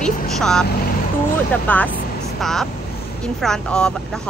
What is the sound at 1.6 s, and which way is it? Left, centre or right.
Speech, centre.